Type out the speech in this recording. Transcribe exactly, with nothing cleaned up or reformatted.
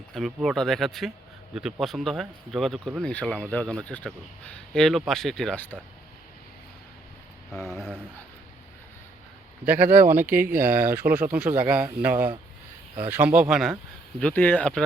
আমি পুরোটা দেখাচ্ছি, যদি পছন্দ হয় যোগাযোগ করবেন, ইনশাল্লাহ আমরা দেওয়ার জন্য চেষ্টা করব। এই হলো পাশে একটি রাস্তা। দেখা যায় অনেকেই ষোলো শতাংশ জায়গা নেওয়া সম্ভব হয় না, যদি আপনারা।